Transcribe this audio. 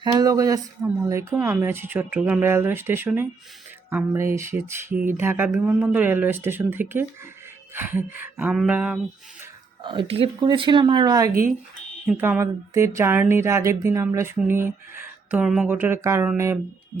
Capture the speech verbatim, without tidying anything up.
Hello guys, আসসালামু আলাইকুম। আমি আছি চট্টগ্রাম রেলওয়ে স্টেশনে। আমরা এসেছি ঢাকা বিমানবন্দর রেলওয়ে স্টেশন থেকে। আমরা টিকিট করেছিলাম আরও আগেই, কিন্তু আমাদের জার্নির আগের দিন আমরা শুনি ধর্মঘটের কারণে।